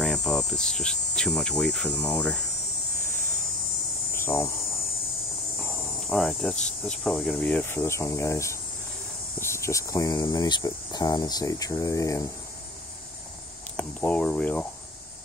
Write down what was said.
Ramp up. It's just too much weight for the motor. So, alright, that's probably going to be it for this one, guys. This is just cleaning the Minisplit condensate tray and blower wheel.